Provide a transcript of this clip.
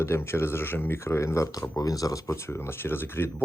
Йдемо через режим мікроінвертора, бо він зараз працює у нас через grid.